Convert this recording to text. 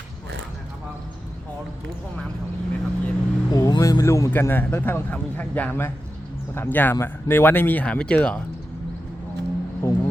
ขอถามหนะครับว่าพอรู้ห้องน้ำแถวนี้ไหมครับพี่ โอ้ไม่รู้เหมือนกันนะต้องถามมียามไหมต้องถามยามอะในวัดไม่มีหาไม่เจอเหรอ ผม